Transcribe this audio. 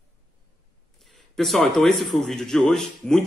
Pessoal, então esse foi o vídeo de hoje. Muito